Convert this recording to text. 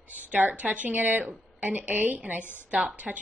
Start touching it at an A, and I stop touching.